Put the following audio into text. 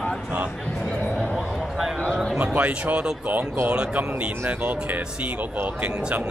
啊。咁啊，季初都講過啦，今年呢嗰個騎師嗰個競爭。